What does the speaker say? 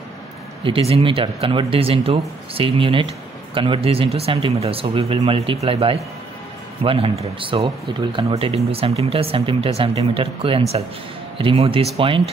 It is in meter. Convert this into same unit, convert this into centimeter. So we will multiply by 100. So it will convert it into centimeter, centimeter, centimeter, cancel. Remove this point.